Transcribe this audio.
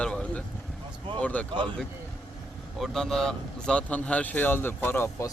Vardı. Orada kaldık. Oradan da zaten her şeyi aldı. Para,